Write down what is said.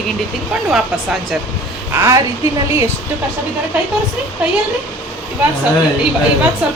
ಗಿಂಡಿ ತಿನ್ಕೊಂಡು ವಾಪಸ್ ಹಾಜರ್. ಆ ರೀತಿನಲ್ಲಿ ಎಷ್ಟು ಕಷ್ಟ ಬಿದ್ದಾರೆ. ಕೈ ತೋರಿಸ್ರಿ, ಕೈಯಲ್ರಿ. ಇವಾಗ ಸ್ವಲ್ಪ.